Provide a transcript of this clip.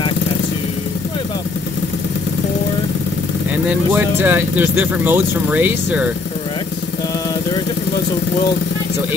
Back to probably about 4. And then what, there's different modes from race or? Correct. There are different modes. So